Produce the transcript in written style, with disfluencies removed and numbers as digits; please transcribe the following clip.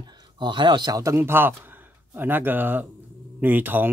哦，还有小灯泡，那个女童。